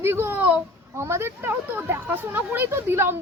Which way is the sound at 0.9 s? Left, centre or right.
Right.